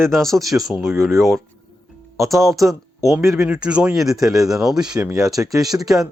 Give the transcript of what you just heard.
TL'den satışa sunulduğu görülüyor. Ata Altın 11.317 TL'den alış işlemi gerçekleştirirken.